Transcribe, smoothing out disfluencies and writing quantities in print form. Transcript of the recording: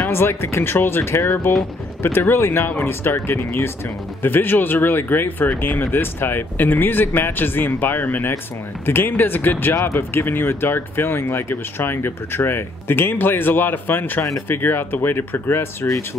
Sounds like the controls are terrible, but they're really not when you start getting used to them. The visuals are really great for a game of this type, and the music matches the environment excellent. The game does a good job of giving you a dark feeling like it was trying to portray. The gameplay is a lot of fun trying to figure out the way to progress through each